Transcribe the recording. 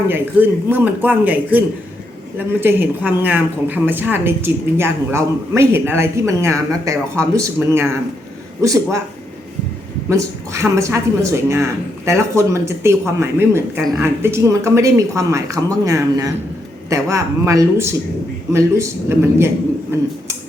ใหญ่ขึ้น เมื่อมันกว้างใหญ่ขึ้น แล้วมันจะเห็นความงามของธรรมชาติในจิตวิญญาณของเราไม่เห็นอะไรที่มันงามนะแต่ว่าความรู้สึกมันงาม รู้สึกว่า มันธรรมชาติที่มันสวยงาม แต่ละคนมันจะตีความหมายไม่เหมือนกันอ่ะแต่จริงมันก็ไม่ได้มีความหมายคำว่างามนะ แต่ว่ามันรู้สึกแล้วมันใหญ่มัน